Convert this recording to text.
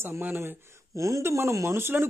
సమానమే. ముందు మనం మనుషులను.